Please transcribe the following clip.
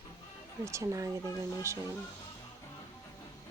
ನೋಡಿ, ಚೆನ್ನಾಗಿದೆ ಗಣೇಶ.